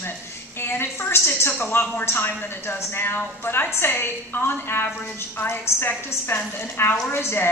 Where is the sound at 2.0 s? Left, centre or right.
Left.